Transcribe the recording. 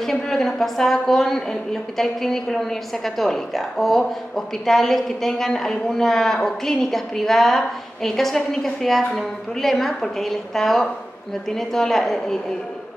Ejemplo, lo que nos pasaba con el Hospital Clínico de la Universidad Católica o hospitales que tengan alguna, o clínicas privadas. En el caso de las clínicas privadas tenemos un problema porque ahí el Estado no tiene toda la, el